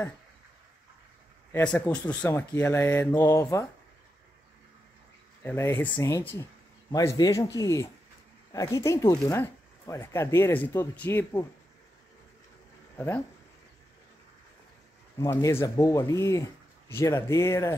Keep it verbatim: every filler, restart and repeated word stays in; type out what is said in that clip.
Essa construção aqui, ela é nova, ela é recente, mas vejam que aqui tem tudo, né? Olha, cadeiras de todo tipo, tá vendo? Uma mesa boa ali, geladeira.